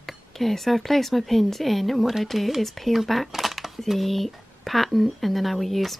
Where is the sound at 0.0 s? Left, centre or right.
Centre.